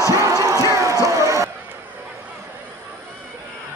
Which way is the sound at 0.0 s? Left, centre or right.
Right.